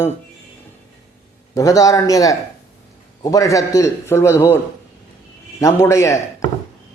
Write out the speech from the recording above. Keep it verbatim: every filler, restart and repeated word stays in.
பிருகதாரண்யக உபனிஷத்தில் சொல்வது போல் நம்முடைய.